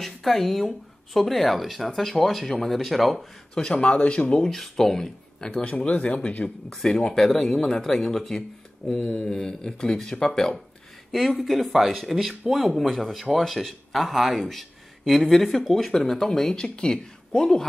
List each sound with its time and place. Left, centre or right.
0.0 s speech: centre
3.7 s speech: left
4.4 s speech: centre
5.4 s speech: left
6.7 s speech: centre
7.2 s speech: centre
8.9 s speech: centre
11.1 s speech: centre